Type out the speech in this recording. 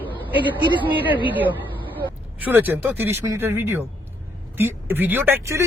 এই যে 30 মিনিটের ভিডিও। শুনেছেন তো, 30 মিনিটের ভিডিও। ভিডিওটা অ্যাকচুয়ালি।